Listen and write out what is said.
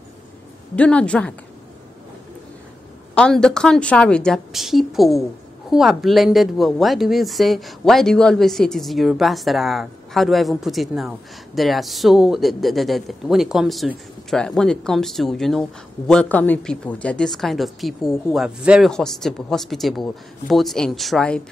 Do not drag. On the contrary, there are people who are blended well. Why do we always say it is the Yorubas that are, how do I even put it now? They are so, when it comes to, you know, welcoming people, they are this kind of people who are very hospitable, both in tribe.